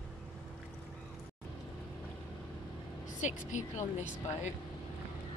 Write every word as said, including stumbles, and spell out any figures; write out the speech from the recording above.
Six people on this boat.